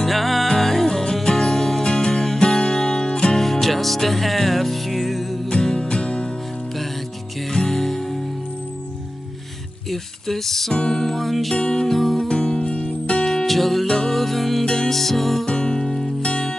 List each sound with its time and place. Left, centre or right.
0.0 s music: centre
1.8 s music: centre
3.6 s music: centre
5.5 s music: left
7.5 s music: centre
9.8 s music: centre
10.7 s music: left
11.0 s music: centre
11.5 s music: left
11.9 s music: centre
12.3 s music: left
13.2 s music: centre
14.6 s music: centre
15.4 s music: left